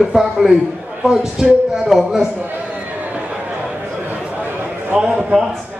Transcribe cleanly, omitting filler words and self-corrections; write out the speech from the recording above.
Family. Folks, cheer Dad on. Let's go. I have a cat.